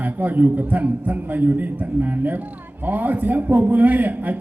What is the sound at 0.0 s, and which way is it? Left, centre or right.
A man's voice, right.